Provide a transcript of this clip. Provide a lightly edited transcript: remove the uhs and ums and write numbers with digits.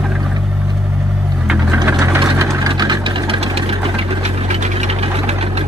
(no speech)